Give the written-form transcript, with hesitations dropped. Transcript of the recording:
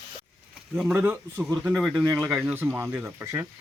ഇത് നമ്മുടെ ഒരു സുഹൃത്തിന്റെ വീട്ടിൽ നിന്ന് ഞങ്ങൾ കഴിഞ്ഞ ദിവസം മാന്തിയതാണ്. പക്ഷേ